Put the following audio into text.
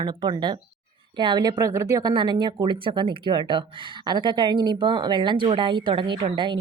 തണുപ്പുണ്ട്. രാവിലെ പ്രകൃതിയൊക്കെ നനഞ്ഞ് കുളിച്ചൊക്കെ നിൽക്കുക കേട്ടോ. അതൊക്കെ കഴിഞ്ഞ് ഇനിയിപ്പോൾ വെള്ളം ചൂടായി തുടങ്ങിയിട്ടുണ്ട്. ഇനി.